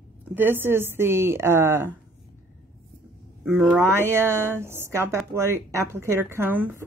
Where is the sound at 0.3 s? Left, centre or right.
Centre.